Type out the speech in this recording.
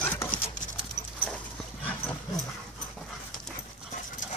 (no speech)